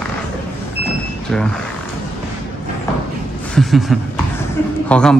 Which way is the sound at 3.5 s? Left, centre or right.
Centre.